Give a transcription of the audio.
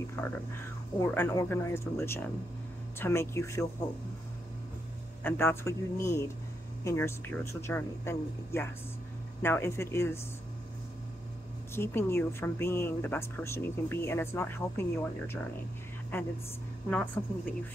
Part of, or an organized religion to make you feel whole, and that's what you need in your spiritual journey, then yes. Now, if it is keeping you from being the best person you can be, and it's not helping you on your journey, and it's not something that you